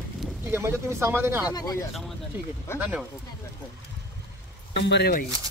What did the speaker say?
ठीक आहे, म्हणजे तुम्ही समाधानी आहात? हो, yes. ठीक आहे, ठीक आहे. धन्यवाद. नंबर आहे भाई.